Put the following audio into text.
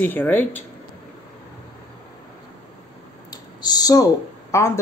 Here, right? So on the